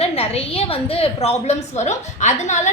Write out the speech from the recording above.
நிறைய வந்து ப்ராப்ளம்ஸ் வரும். அதனால.